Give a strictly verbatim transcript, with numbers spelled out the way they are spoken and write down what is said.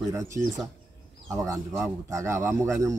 Koira chinsa abagambi babuta iga bamoganya.